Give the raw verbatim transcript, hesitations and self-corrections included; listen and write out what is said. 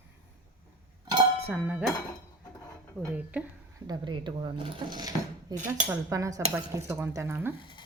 ಸಣ್ಣಗೆ ಉರಿ ಇಟ್ಟು ಡಬ್ರಿ ಇಟ್ಕೊಳ್ಳೋಣಂತ. ಈಗ ಸ್ವಲ್ಪನ ಸಬ್ಬಕ್ಕಿ ತೊಗೊತೆ ನಾನು.